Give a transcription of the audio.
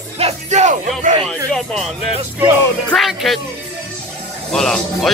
Let's go. Yeah, man, yeah, man, let's go. Crank it. Voilà.